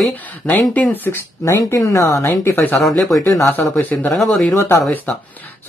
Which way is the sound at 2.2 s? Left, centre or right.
Left.